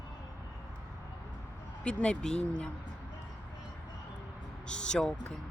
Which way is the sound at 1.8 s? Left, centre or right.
Centre.